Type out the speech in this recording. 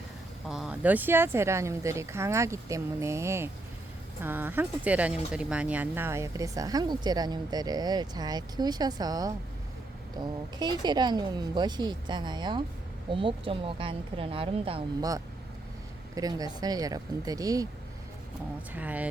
러시아 제라늄들이 강하기 때문에 한국 제라늄들이 많이 안 나와요. 그래서 한국 제라늄들을 잘 키우셔서 또 K 제라늄 멋이 있잖아요. 오목조목한 그런 아름다운 멋, 그런 것을 여러분들이 잘